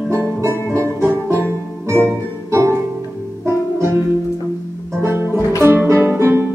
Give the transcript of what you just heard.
(no speech)